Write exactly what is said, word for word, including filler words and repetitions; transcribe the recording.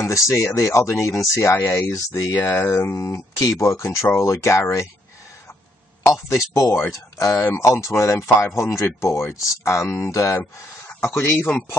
And the C, the odd and even C I As, the um, keyboard controller, Gary, off this board um, onto one of them five hundred boards, and um, I could even